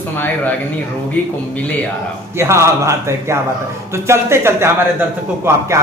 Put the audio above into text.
सुनाए रागिनी रोगी को मिले आ रहा हूँ। क्या बात है, क्या बात है। तो चलते चलते हमारे दर्शकों को आप क्या